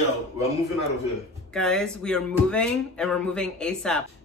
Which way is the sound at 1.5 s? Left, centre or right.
Centre.